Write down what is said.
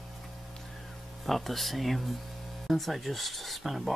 About the same. Since I just spent about